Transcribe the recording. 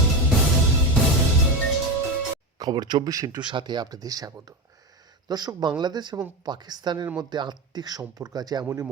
খবর 24 ইন্টুর সাথে আপনাদের স্বাগত। দর্শক, বাংলাদেশ এবং পাকিস্তানের মধ্যে আত্মিক সম্পর্ক আছে এমনই।